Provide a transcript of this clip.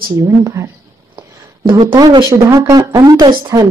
जीवन भर। धोता वसुधा का अंतस्थल।